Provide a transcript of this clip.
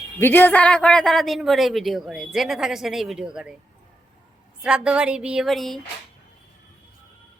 Video যারা করে তারা দিন ভরে ভিডিও করে, জেনে থাকে সেনেই ভিডিও করে। শ্রাদ্ধ বাড়ি, বিয়ে বাড়ি।